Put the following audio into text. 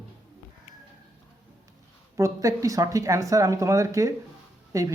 প্রত্যেকটি সঠিক অ্যান্সার আমি তোমাদেরকে এই